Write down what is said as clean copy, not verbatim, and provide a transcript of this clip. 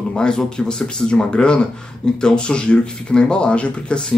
Mais, ou que você precisa de uma grana, então sugiro que fique na embalagem, porque assim